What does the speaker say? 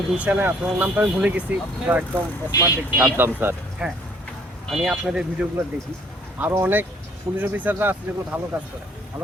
গুলশানে আপনার নামটা আমি ভুলে গেছি, একদম স্মার্ট দেখতে। সাদ্দাম স্যার। হ্যাঁ, আমি আপনাদের ভিডিওগুলো দেখি। আরও অনেক পুলিশ অফিসাররা আছে যেগুলো ভালো কাজ করে, ভালো।